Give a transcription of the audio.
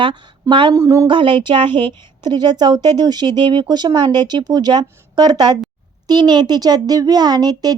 माळ म्हणून घालायची आहे. रात्रीच्या चौथ्या दिवशी देवी कुष्मांड्याची पूजा करतात. तिने तिच्या दिव्य आणि.